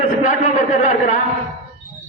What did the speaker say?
Platform ஒர்க்கர்லாம் இருக்கிறான்.